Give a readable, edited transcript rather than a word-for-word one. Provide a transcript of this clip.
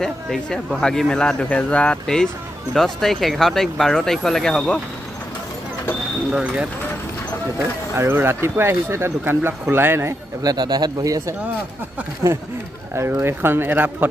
দেখিছে, বহাগী মেলা 2023, 10 তাৰিখ, 11 তাৰিখ, 12 তাৰিখলৈকে হ'ব। সুন্দৰ গেট সেইটো। আৰু ৰাতিপুৱাই আহিছে, এতিয়া দোকানবিলাক খোলাই নাই। এইফালে দাদাহঁত বহি আছে আৰু এইখন এটা।